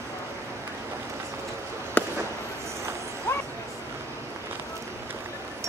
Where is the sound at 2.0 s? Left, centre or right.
Left.